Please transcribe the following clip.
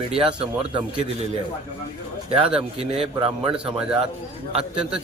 मीडियासमोर धमकी दिलेली आहे. त्या धमकीने ब्राह्मण समाजात अत्यंत.